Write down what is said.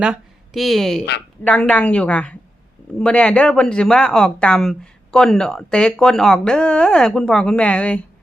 เนาะที่ ดังๆอยู่ค่ะ บ่แน่เด้อเพิ่นสิมาออกตามก้นเตะก้นออกเด้อคุณพ่อคุณแม่เอ้ย